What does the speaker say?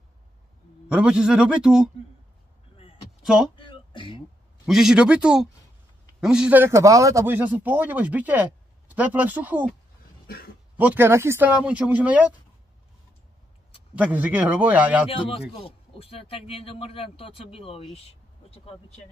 Hrombo, se do bytu. Co? Můžeš jít do bytu. Nemusíš tady takhle válet a budeš zase v pohodě, budeš v bytě. V teple, v suchu. Vodka je nachystaná, Mončo, můžeme jet? Tak říkej Hrobo, já to. Vodku. Už to tak někdo mrdám to, co bylo, víš. Už taková pičená.